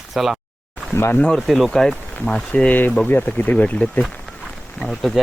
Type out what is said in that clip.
चला, बांधण्यावरती लोक आहेत. मासे बघूया आता किती भेटले ते. मला वाटतं.